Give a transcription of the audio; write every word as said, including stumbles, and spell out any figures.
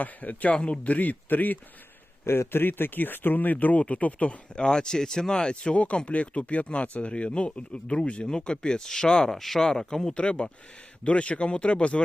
Тягнуть дріт, три, е, три таких струни дроту. Тобто, а ці- ціна цього комплекту п'ятнадцять гривень. Ну, друзі, ну капець, шара, шара, кому треба. До речі, кому треба,